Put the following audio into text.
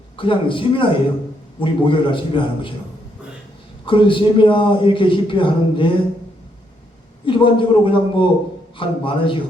그냥 세미나예요. 우리 목요일 날 세미나 하는 것처럼. 그런 세미나 이렇게 집회하는데 일반적으로 그냥 뭐 한 10,000원씩.